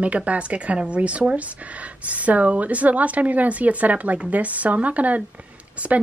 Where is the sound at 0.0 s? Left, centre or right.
Right.